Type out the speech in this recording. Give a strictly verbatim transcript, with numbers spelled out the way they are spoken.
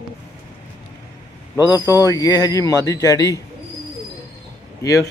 लो दोस्तों, ये है जी मादी टैडी, ये।